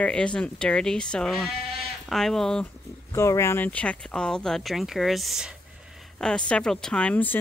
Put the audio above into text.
Isn't dirty, so I will go around and check all the drinkers several times.